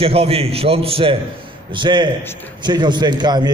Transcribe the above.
Wojciechowi Śląsce, że przyniósł ten kamień.